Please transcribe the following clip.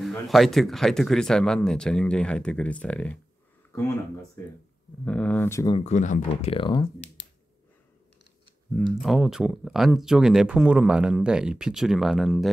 White crystal 맞네. 전형적인 white crystal이. 금은 안 갔어요. 지금 그건 한번 볼게요. 안쪽에 내포물은 많은데 이 핏줄이 많은데.